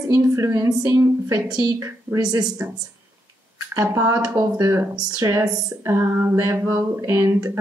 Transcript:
Influencing fatigue resistance, a part of the stress level and